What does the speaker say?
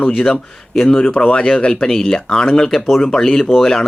ഉചിതം എന്നൊരു പ്രവാചക കൽപ്പനയില്ല. ആണുങ്ങൾക്ക് എപ്പോഴും പള്ളിയിൽ പോകലാണ്.